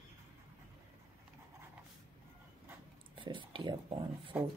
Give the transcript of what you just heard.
50 upon 4.